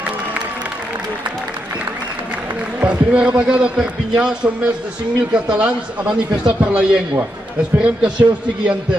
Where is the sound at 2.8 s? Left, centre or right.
Centre.